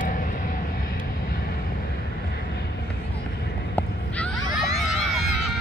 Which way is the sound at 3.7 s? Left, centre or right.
Centre.